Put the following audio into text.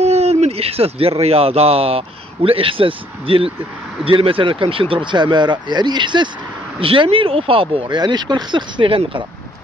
من إحساس ديال الرياضة ولا إحساس ديال مثلا كنمشي نضرب تماره، يعني إحساس جميل وفابور. يعني شكون خصني غير نقرا.